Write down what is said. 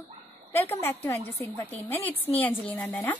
Welcome back to Anju's Infotainment. It's me Anjali Nandana.